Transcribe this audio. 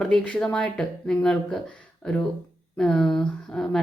അപ്രതീക്ഷിതമായിട്ട് നിങ്ങൾക്ക് ഒരു.